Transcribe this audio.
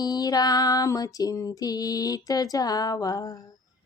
राम चिंतित जावा.